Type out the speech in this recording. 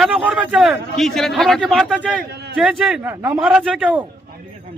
কেন করবে চ্যালেঞ্জ? কি challenge? আমরা কি মারতে চেয়েছি না মারাছে কেউ?